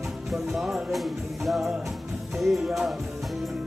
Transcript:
பொன்மாலை நிலா தேயாதது.